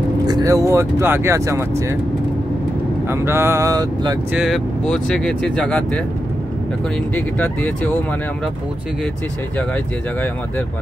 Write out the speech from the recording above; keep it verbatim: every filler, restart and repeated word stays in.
ও একটু আগে আছে আমার চেয়ে। আমরা লাগছে পৌঁছে গেছি জায়গাতে, এখন ইন্ডিকেটার দিয়েছে ও, মানে আমরা পৌঁছে গেছি সেই জায়গায় যে জায়গায় আমাদের।